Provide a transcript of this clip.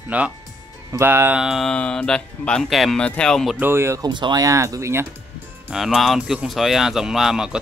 Đó. Và đây, bán kèm theo một đôi 062A quý vị nhé. Loa Onkyo 062A, dòng loa mà có.